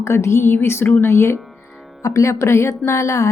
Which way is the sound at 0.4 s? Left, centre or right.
Left.